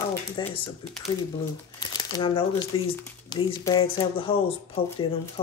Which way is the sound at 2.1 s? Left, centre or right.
Centre.